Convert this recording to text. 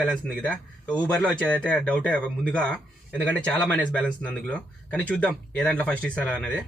Balance ఉంది కదా. ఊబర్లో వచ్చేదైతే డౌటే ముందుగా, ఎందుకంటే చాలా మైనస్ బ్యాలెన్స్ ఉంది అందులో. కానీ చూద్దాం ఏ దాంట్లో ఫస్ట్ ఇస్తారా అనేది.